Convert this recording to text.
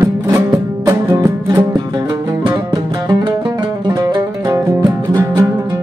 (no speech)